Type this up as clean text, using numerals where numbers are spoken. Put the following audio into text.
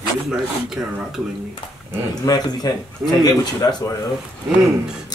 You just mad 'cause you can't rock it like me. He's mad 'cause he can't get with you. That's why, yo.